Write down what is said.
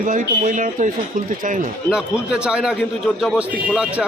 বিবাহিত মহিলারা তো এসব খুলতে চায় না। না, খুলতে চায় না, কিন্তু জোরজবস্তি খোলাচ্ছে।